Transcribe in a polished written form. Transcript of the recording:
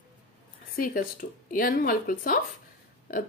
CH2, N molecules of.